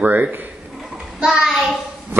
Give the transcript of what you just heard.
Break. Bye.